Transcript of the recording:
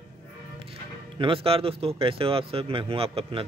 नमस्कार दोस्तों, कैसे हो आप सब। मैं हूं आपका अपना।